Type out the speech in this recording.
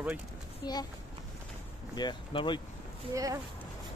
Right? Yeah. Yeah, not right? Yeah.